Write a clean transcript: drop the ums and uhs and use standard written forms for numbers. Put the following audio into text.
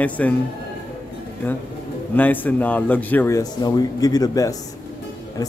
Nice and, yeah, nice and luxurious. You know, we give you the best. And